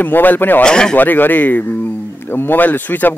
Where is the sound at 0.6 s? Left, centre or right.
Centre.